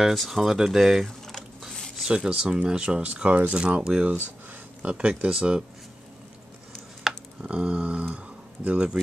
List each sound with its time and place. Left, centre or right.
0.0 s speech: centre
1.0 s a sound: centre
2.0 s speech: centre
3.1 s speech: right
3.5 s speech: centre
7.0 s a sound: centre
7.4 s speech: right